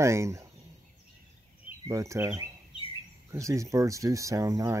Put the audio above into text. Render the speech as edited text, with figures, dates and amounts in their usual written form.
But because these birds do sound nice.